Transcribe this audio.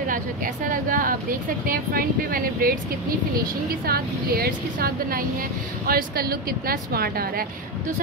लाचा कैसा लगा आप देख सकते हैं। फ्रंट पे मैंने ब्रेड्स कितनी फिनिशिंग के साथ, लेयर्स के साथ बनाई हैं और इसका लुक कितना स्मार्ट आ रहा है। तो।